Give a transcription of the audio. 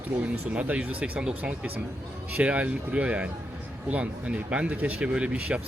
Oyunun sonunda. Hatta %80-90'lık kesim şey halini kuruyor yani. Ulan hani ben de keşke böyle bir iş yapsam.